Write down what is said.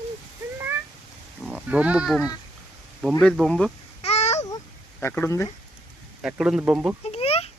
బొంబు బొంబు బొంబు ఇది బొంబు ఎక్కడుంది? ఎక్కడుంది బొంబు?